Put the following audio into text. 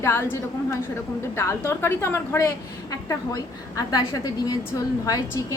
ডাল যেরকম হয় সেরকম তো ডাল তরকারি তো আমার ঘরে একটা হয়, আর তার সাথে ডিমের ঝোল হয়, চিকেন।